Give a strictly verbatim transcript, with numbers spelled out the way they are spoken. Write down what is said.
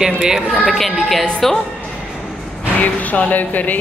En weer, we zijn bij Candy Castle. Hier hebben ze zo'n leuke.